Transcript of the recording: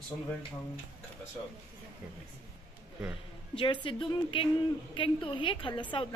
Mission Vengthlang. Khatla South. Jersey dum kengtu hi Khatla South.